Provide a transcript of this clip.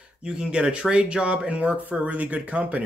You can get a trade job and work for a really good company.